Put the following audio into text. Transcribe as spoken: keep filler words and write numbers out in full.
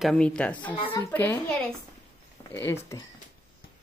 Camitas. Así que este.